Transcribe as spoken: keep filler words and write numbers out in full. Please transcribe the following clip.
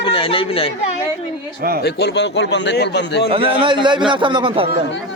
নাই নাই নাই এই কলপান কলপান দে কলপান দে। না না, লাইভ না, সামনে থাক।